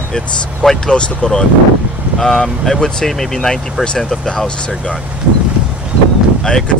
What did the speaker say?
It's quite close to Coron. I would say maybe 90% of the houses are gone. I could